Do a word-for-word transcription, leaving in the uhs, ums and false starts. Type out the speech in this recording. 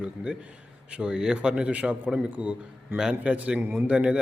జరుగుతుంది. సో ఏ furniture shop కూడా మీకు మ్యానుఫ్యాక్చరింగ్ ముందు అనేది.